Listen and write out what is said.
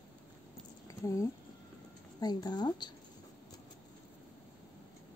Okay, like that.